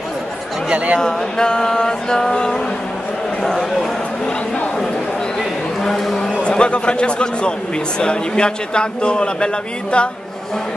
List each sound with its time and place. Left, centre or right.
0.7 s speech: right
1.0 s music: centre
5.9 s speech: centre
6.5 s speech: left